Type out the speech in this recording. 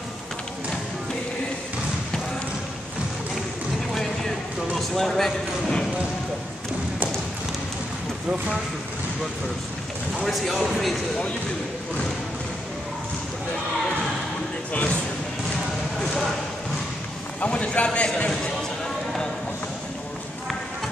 Anywhere in here. Go a little slant route. Throw first or run first? I want to see all the phases. Oh, you be the quarterback. I want to drop back and everything.